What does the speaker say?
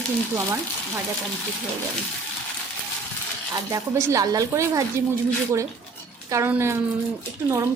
কিন্তু আমার ভাজা কমপ্লিট হয়ে যাবে। আর দেখো বেশ লাল লাল করেই ভাজছি, মুচমুচে করে, কারণ একটু নরম।